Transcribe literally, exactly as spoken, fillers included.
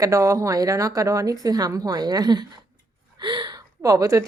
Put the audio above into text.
กระดอหอยแล้วเนาะกระดอนี่คือหำหอยนะ บอกไปตัว